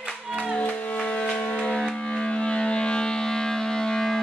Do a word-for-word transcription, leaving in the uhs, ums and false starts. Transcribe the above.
(no speech)